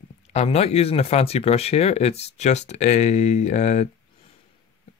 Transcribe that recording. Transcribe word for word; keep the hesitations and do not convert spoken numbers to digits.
I'm not using a fancy brush here, it's just a uh,